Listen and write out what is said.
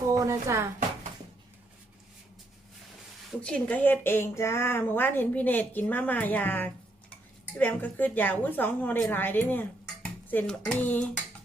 นะจ้า ลูกชิ้นก็เฮ็ดเองจ้าเมื่อวานเห็นพี่เนตรกินมาม่าอยาก พี่แบมก็คืออยากอุ้ยสองห่อได้หลายเด้เนี่ย เส้นมี